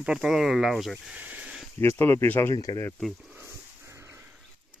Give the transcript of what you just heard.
Por todos los lados, eh. Y esto lo he pisado sin querer, tú.